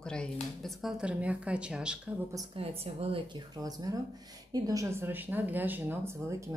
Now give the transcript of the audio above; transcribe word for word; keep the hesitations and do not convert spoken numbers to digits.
України. Бюстгальтер м'яка чашка, випускається в великих розмірах і дуже зручна для жінок з великими.